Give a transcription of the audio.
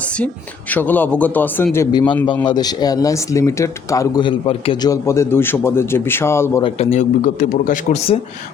সকলে অবগত আছেন যে বিমান Bangladesh airlines limited cargo helper casual পদে 200 পদের যে বিশাল বড় একটা নিয়োগ বিজ্ঞপ্তি প্রকাশ করছে।